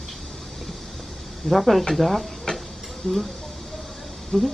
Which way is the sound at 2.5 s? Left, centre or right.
Left.